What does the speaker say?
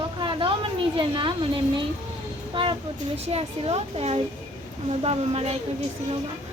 খালাটাও আমার নিজের না, মানে এমনি পাড়া প্রতিবেশী আসছিল, তাই আমার বাবা মা রেখে গেছিলো।